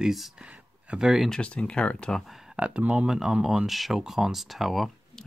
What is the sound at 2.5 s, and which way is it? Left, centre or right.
Speech, right.